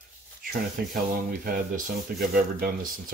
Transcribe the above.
I'm trying to think how long we've had this. I don't think I've ever done this since